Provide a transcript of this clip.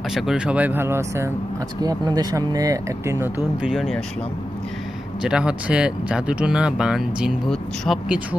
আশা করি সবাই ভালো আছেন। আজকে আপনাদের সামনে একটি নতুন ভিডিও নিয়ে আসলাম, যেটা হচ্ছে জাদুটোনা, বান, জিনভূত সব কিছু।